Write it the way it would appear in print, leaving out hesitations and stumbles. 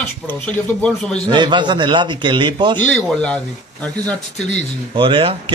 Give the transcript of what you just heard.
Άσπρο, σαν και αυτό που βάζουν στο βενζινάδικο. Βάζανε λάδι και λίπος. Λίγο λάδι. Αρχίζει να τσιτσιρίζει. Ωραία.